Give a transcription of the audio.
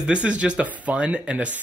This is just a fun and a